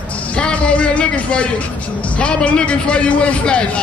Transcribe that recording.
Karma over here looking for you. Karma looking for you with a flashlight.